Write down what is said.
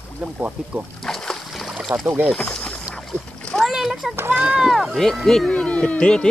Film kuat kok. Satu guys. Oh, lelek satu. Dik, gede, Dik.